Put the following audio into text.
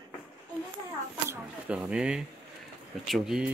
그 다음에 이쪽이.